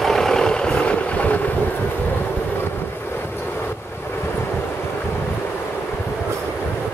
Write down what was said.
(no speech)